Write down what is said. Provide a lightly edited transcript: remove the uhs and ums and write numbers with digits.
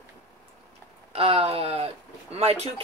My two